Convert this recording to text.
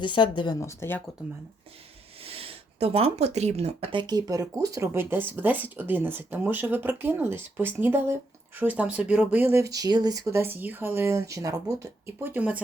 60-90, як от у мене. То вам потрібно отакий перекус робити десь в 10-11, тому що ви прокинулись, поснідали, щось там собі робили, вчились, кудись їхали чи на роботу, і потім оце.